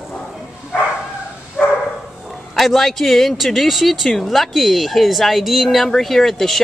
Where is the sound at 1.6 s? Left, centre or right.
Left.